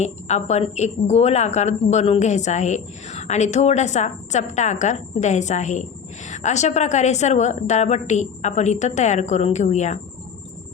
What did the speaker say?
आपण एक गोल आकार बनवून घ्यायचा आहे आणि थोडासा चपटा आकार द्यायचा आहे. अशा प्रकारे सर्व डाळबट्टी आपण इथं तयार करून घेऊया.